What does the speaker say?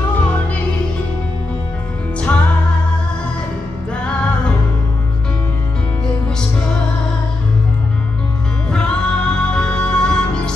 Surely tied and bound, they whisper, promise.